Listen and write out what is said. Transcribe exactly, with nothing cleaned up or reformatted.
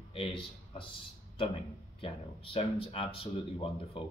Is a stunning piano. Sounds absolutely wonderful.